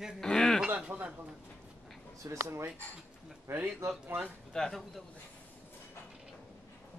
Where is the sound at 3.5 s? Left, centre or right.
Right.